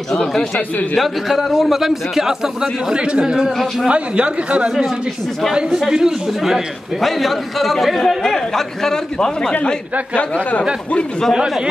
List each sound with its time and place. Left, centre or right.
0.1 s a man's voice: centre
0.9 s a man's voice: centre
3.4 s a man's voice: centre
3.9 s a man's voice: right
7.0 s a man's voice: centre
10.1 s speech: left